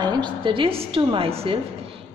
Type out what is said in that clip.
The risk to myself.